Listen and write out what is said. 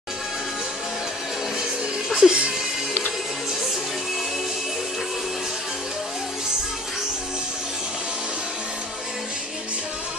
What's this?